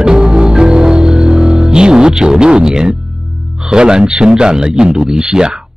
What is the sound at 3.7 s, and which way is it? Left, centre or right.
Speech, right.